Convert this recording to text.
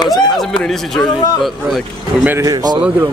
It hasn't been an easy journey, but like we made it here. Oh, look at him.